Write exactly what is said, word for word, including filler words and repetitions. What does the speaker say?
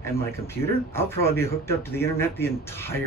And my computer? I'll probably be hooked up to the internet the entire